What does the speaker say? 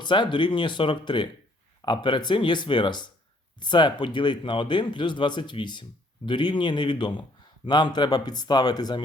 Це дорівнює 43. А перед цим є вираз. Це поділити на 1 плюс 28. Дорівнює невідомо. Нам треба підставити замість.